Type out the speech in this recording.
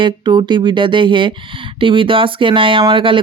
একটু টিভিটা দেখে। টিভি তো আজকে নাই, আমার কালে।